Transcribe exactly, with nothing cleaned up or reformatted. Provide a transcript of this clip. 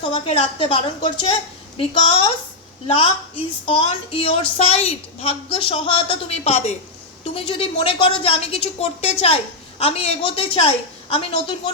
তোমাকে রাখতে বারণ করছে, because luck is on your side. ভাগ্য সহায়তা তুমি পাবে। তুমি যদি মনে করো যে আমি কিছু করতে চাই, আমি এগোতে চাই, আমি নতুন কোনো।